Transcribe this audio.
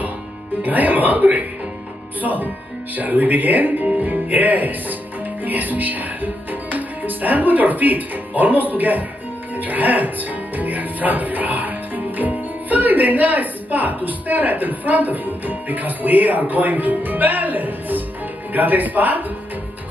I am hungry. So, shall we begin? Yes. Yes, we shall. Stand with your feet almost together and your hands in front of your heart. Find a nice spot to stare at in front of you because we are going to balance. Got a spot?